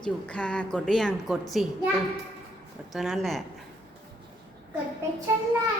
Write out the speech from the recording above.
อยู่ค่ะ กดหรือยัง กดสิ ยัง กดตัวนั้นแหละ กดไปชั้นล่าง